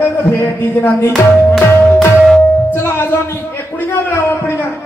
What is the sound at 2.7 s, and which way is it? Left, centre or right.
A man's voice, left.